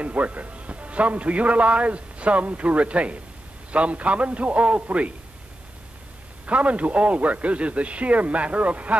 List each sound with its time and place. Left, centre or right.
0.0 s a man's voice: right
6.4 s a man's voice: right